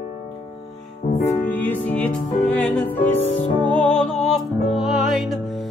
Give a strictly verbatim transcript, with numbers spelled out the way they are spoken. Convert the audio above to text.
Visit then this soul of mine.